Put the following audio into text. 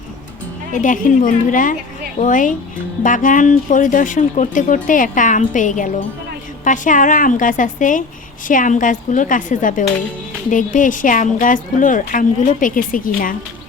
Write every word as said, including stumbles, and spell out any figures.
এ দেখেন বন্ধুরা, ওই বাগান পরিদর্শন করতে করতে একটা আম পেয়ে গেল। পাশে আরও আম গাছ আছে, সে আম গাছগুলোর কাছে যাবে, ওই দেখবে সে আম গাছগুলোর আমগুলো পেকেছে কিনা।